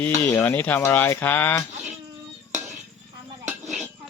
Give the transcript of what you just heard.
วันนี้ทำอะไรคะ ทำอะไรท